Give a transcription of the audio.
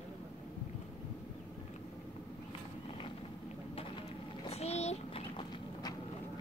Sí.